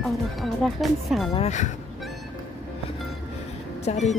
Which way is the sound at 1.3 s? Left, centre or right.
Left.